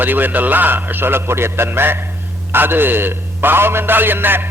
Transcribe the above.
பதிவு என்றெல்லாம் சொல்லக்கூடிய தன்மை. அது பாவம் என்றால் என்ன?